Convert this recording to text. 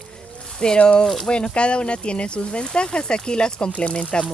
Pero bueno, cada una tiene sus ventajas, aquí las complementamos.